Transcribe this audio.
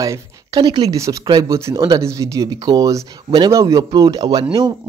Can you click the subscribe button under this video, because whenever we upload our new